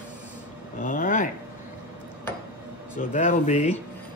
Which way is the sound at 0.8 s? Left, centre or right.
Left.